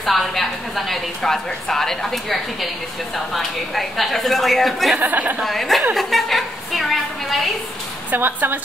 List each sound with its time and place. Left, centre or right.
0.0 s a woman's voice: centre
4.9 s speech: right
5.4 s a woman's voice: centre
5.9 s a sound: centre
8.1 s a woman's voice: right